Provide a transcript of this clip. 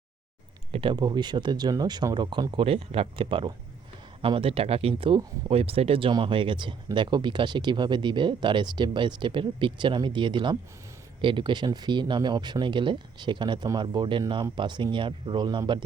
এটা ভবিষ্যতের জন্য সংরক্ষণ করে রাখতে পারো। আমাদের টাকা কিন্তু ওয়েবসাইটে জমা হয়ে গেছে। দেখো বিকাশে কিভাবে দিবে তার স্টেপ বাই স্টেপের পিকচার আমি দিয়ে দিলাম। এডুকেশন ফি নামে অপশনে গেলে সেখানে তোমার বোর্ডের নাম, পাসিং ইয়ার, রোল নাম্বার।